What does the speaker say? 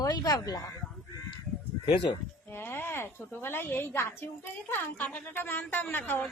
ওই বাবলা। খেয়েছো? হ্যাঁ, ছোটবেলায় এই গাছে উঠে যেতাম, কাঁটা টাটা মানতাম না খাওয়ার।